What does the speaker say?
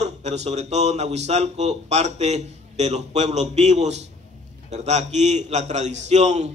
Pero sobre todo Nahuizalco, parte de los pueblos vivos, ¿verdad? Aquí la tradición,